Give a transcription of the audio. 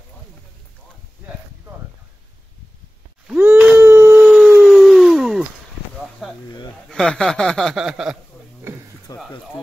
Yeah, you got it. Woo!